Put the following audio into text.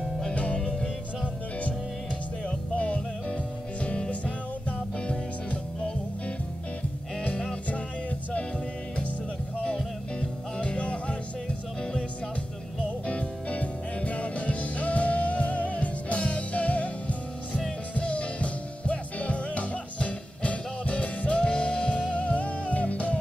And all the leaves on the trees, they are falling to the sound of the breezes that blow. And I'm trying to please to the calling of your heartstrings of play soft and low. And all the noise magic seems to whisper and hush, and all the sun.